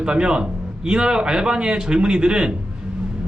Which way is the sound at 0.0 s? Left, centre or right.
Right.